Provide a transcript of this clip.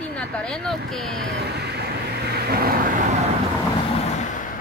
Natareno que.